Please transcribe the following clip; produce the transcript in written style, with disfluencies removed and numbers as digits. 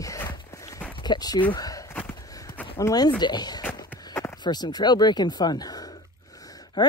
Catch you on Wednesday for some trailbreaking fun. All right.